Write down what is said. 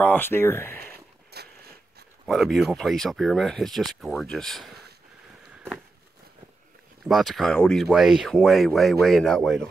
Rossdeer. What a beautiful place up here, man. It's just gorgeous. Lots of coyotes way, way, way, way in that way, though.